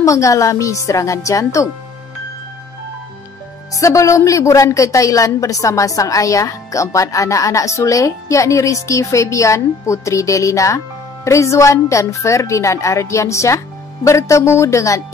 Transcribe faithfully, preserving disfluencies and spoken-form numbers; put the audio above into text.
Mengalami serangan jantung. Sebelum liburan ke Thailand bersama sang ayah, keempat anak-anak Sule, yakni Rizky Febian, Putri Delina, Rizwan, dan Ferdinand Ardiansyah, bertemu dengan